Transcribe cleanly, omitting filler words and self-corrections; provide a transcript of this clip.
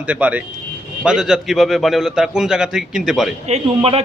আনতে পারে, বাজারজাত কিভাবে, মানে হলো তারা কোন জায়গা থেকে কিনতে পারে? এই ডুম্বাটা।